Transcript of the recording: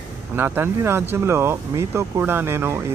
నా తండ్రి రాజ్యంలో మీతో కూడా నేను ఈ